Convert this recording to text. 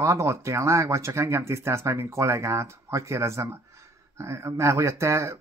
Adod tényleg, vagy csak engem tisztelsz meg, mint kollégát? Hadd kérdezzem, mert hogy a te